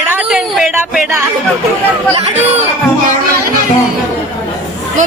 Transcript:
पेढा, पेढा, पेढा. खूप आवडला तुमचा song.